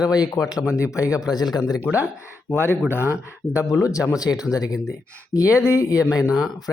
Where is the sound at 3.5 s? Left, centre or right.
Left.